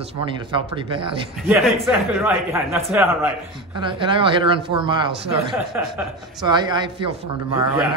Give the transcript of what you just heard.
This morning and it felt pretty bad. Yeah, exactly right. Yeah, and that's, yeah, right. And I only had to run 4 miles, so I feel for him tomorrow. Yeah.